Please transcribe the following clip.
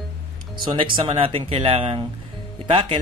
So next naman natin kailangan i-tackle.